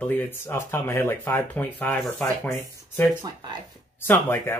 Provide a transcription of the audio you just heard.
Believe it's off the top of my head like 5.5 or 5.6. 6.5. Something like that.